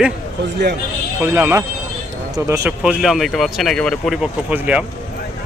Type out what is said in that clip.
ফজলিয়াম। ফজলি আম না? তো দর্শক, ফজলি আম দেখতে পাচ্ছেন, একেবারে পরিপক্ক ফজলি আম।